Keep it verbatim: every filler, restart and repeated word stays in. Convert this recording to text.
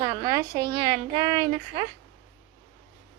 สามารถใช้งานได้นะคะ